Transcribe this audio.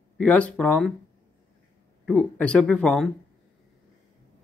POS form to SOP form.